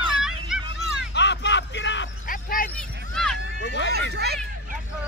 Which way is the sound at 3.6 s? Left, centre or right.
Left.